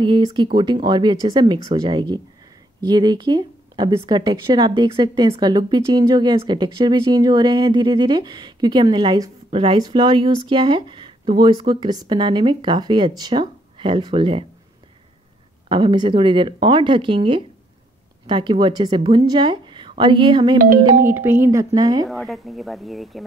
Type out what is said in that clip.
ये इसकी कोटिंग और भी अच्छे से मिक्स हो जाएगी। ये देखिए अब इसका टेक्सचर आप देख सकते हैं, इसका लुक भी चेंज हो गया, इसका टेक्सचर भी चेंज हो रहे हैं धीरे धीरे, क्योंकि हमने rice flour use किया है तो वो इसको क्रिस्प बनाने में काफ़ी अच्छा हेल्पफुल है। अब हम इसे थोड़ी देर और ढकेंगे ताकि वो अच्छे से भुन जाए, और ये हमें मीडियम हीट पे ही ढकना है। और ढकने के बाद ये देखिए।